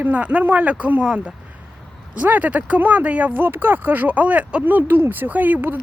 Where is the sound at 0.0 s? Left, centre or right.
Right.